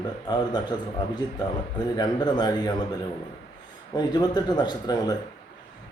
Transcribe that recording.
ആ ഒരു നക്ഷത്രം അഭിജിത്താണ്. അതിന് 2.5 നാഴികയാണ് ബലമുള്ളത്. അങ്ങനെ 28 നക്ഷത്രങ്ങൾ.